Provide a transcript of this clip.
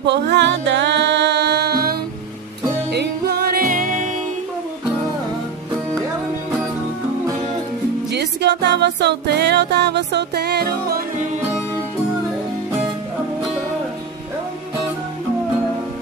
Porrada. Implorei. Disse que eu tava solteiro, eu tava solteiro.